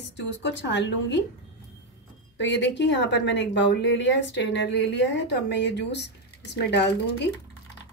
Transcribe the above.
इस जूस को छान लूँगी। तो ये देखिए, यहाँ पर मैंने एक बाउल ले लिया है, स्ट्रेनर ले लिया है। तो अब मैं ये जूस इसमें डाल दूँगी।